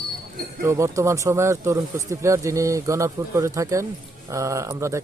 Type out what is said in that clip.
তো বর্তমান সময়ের তরুণ কুস্তি প্লেয়ার যিনি গনারপুর করে থাকেন, আমরা।